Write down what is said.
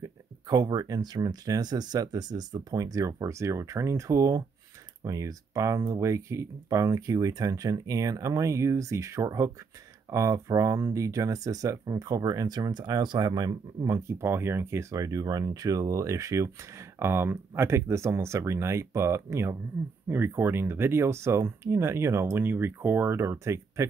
Covert Instruments Genesis set. This is the 0.040 turning tool. I'm going to use bottom of the way key, bottom of the keyway tension, and I'm going to use the short hook from the Genesis set from Covert Instruments. I also have my monkey paw here in case I do run into a little issue. I pick this almost every night, but you know, recording the video, so you know when you record or take pictures.